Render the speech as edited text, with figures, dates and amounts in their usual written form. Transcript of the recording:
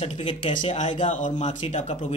Certificate कैसे आएगा और मार्कशीट आपका।